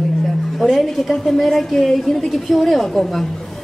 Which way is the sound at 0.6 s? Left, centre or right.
Centre.